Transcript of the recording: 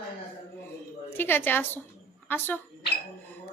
ঠিক আছে, আসো আসো।